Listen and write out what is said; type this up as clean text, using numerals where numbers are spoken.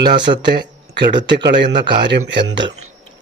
ഉല്ലാസത്തെ കെടുത്തിക്കളയുന്ന കാര്യം എന്ത്?